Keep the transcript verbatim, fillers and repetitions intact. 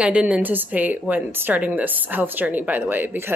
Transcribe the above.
I didn't anticipate when starting this health journey, by the way, because